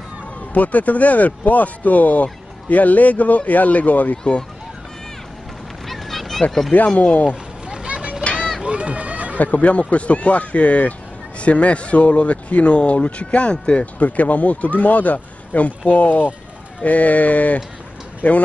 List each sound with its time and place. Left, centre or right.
0.5 s speech: left
4.2 s speech: left
5.9 s a sound: centre
6.7 s speech: left
7.6 s a sound: right
8.2 s children playing: left
8.5 s run: right
9.4 s speech: left